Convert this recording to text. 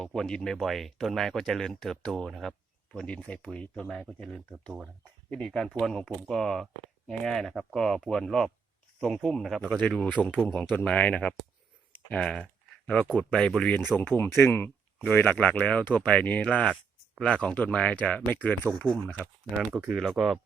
พรวนดินบ่อยๆต้นไม้ก็จเจริญเติบโตนะครับพรวนดินใส่ปุ๋ยต้นไม้ก็เจริญเติบโตนะครับเทคนิคการพรวนของผมก็ง่ายๆนะครับ ก็พรวนรอบทรงพุ่มนะครับแล้วก็จะดูทรงพุ่มของต้นไม้นะครับ แล้วก็ขุดไปบริเวณทรงพุ่ม ซึ่งโดยหลักๆ แล้วทั่วไปนี้รากของต้นไม้จะไม่เกินทรงพุ่มนะครับดังนั้นก็คือเราก็